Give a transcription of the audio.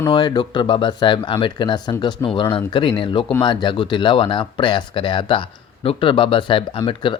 Doctor Baba Saheb આંબેડકરના સંઘર્ષનું વર્ણન કરીને લોકોમાં જાગૃતિ લાવવાના પ્રયાસ કર્યા હતા. ડોક્ટર બાબા સાહેબ આંબેડકર.